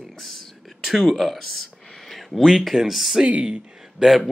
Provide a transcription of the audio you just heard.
To us. We can see that.